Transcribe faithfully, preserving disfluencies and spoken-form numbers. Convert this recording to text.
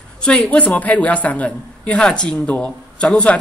所以为什么胚乳要三 N？因为它的基因多，转录出来。